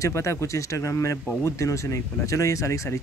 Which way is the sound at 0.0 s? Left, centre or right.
Left.